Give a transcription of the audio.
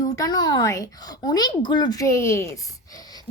দুটো নয়, অনেকগুলো ড্রেস।